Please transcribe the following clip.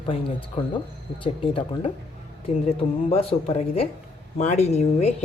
ಹಿಂಗೆ ಹಚ್ಕೊಂಡು ಚಟ್ನಿ ತಗೊಂಡು ತಿಂದರೆ ತುಂಬ ಸೂಪರಾಗಿದೆ. ಮಾಡಿ ನೀವೇ.